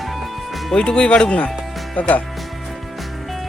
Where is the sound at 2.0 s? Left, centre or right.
Left.